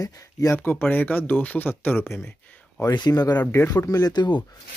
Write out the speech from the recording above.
ये आपको पड़ेगा 270 रुपये में। और इसी में अगर आप 1.5 फुट में लेते हो।